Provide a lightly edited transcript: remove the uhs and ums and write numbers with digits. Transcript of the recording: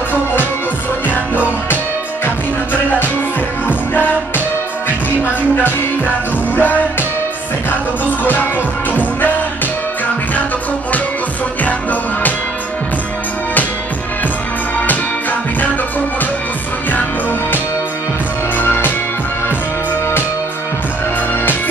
Como loco soñando, camino entre la luz de luna, víctima de una vida dura, cegado busco la fortuna, caminando como loco soñando, caminando como loco soñando.